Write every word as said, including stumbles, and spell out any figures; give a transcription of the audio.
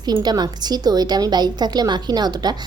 ক্রিমটা মাখছি। তো এটা আমি বাড়িতে থাকলে মাখি না অতটা।